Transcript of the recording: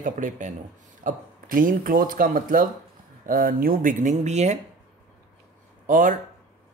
कपड़े पहनो। अब क्लीन क्लोथ्स का मतलब न्यू बिगनिंग भी है और।